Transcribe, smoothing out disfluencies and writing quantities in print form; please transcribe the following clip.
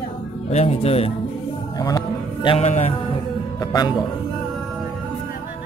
Oh, yang hijau ya? Yang mana? Yang mana? Depan kok.